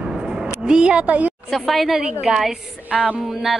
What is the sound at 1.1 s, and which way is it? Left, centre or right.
Speech, right.